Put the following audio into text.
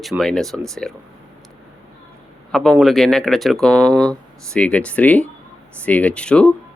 Minus வந்து சேரும். அப்போ உங்களுக்கு என்ன கிடச்சிருக்கும்? CH3 CH2.